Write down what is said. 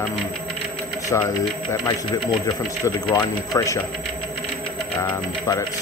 So that makes a bit more difference to the grinding pressure. But it's